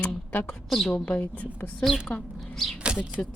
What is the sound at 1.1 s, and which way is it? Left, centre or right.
Speech, left.